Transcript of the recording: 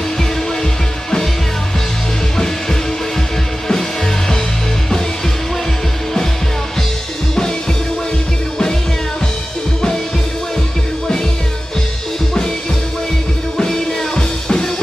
Give it away, give it away now. Give it away, give it away, give it away now. Give it away, give it away, give it away now. Give it away, give it away, give it away now. Give it away, give it away, give it away now. Give it away, give it away, give it away now. Give it away.